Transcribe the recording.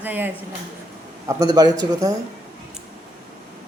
আপনাদের বাড়ি হচ্ছে কোথায়?